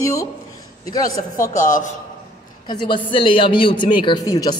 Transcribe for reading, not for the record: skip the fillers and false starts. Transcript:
You? The girl said, fuck off. Because it was silly of you to make her feel just